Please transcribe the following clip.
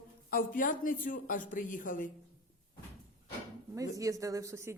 А в п'ятницю аж приїхали. Ми з'їздили в сусіднє.